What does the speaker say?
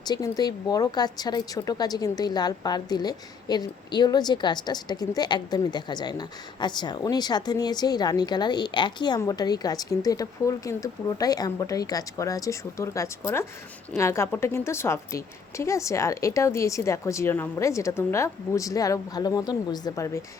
কিন্তু এই বড় কাজ ছাড়া এই ছোটো কাজে কিন্তু এই লাল পাড় দিলে এর ইয়েলো যে কাজটা সেটা কিন্তু একদমই দেখা যায় না। আচ্ছা, উনি সাথে নিয়েছে এই রানি কালার, এই একই এমব্রয়ডারি কাজ, কিন্তু এটা ফুল কিন্তু পুরোটাই এমব্রয়ডারি কাজ করা আছে, সুতোর কাজ করা, আর কাপড়টা কিন্তু সফটই, ঠিক আছে। আর এটাও দিয়েছি দেখো 0 নম্বরে, যেটা তোমরা বুঝলে আরও ভালো মতন বুঝতে পারবে।